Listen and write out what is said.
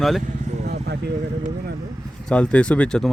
आले. फाटी वगैरे बघून आलो. चालतंय, शुभेच्छा तुम्हाला.